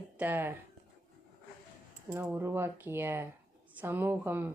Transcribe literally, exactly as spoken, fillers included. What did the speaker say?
உருவாக்கிய சமூகம்.